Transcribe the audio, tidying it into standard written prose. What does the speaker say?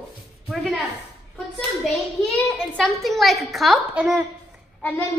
We're gonna put some bait here and something like a cup, and then.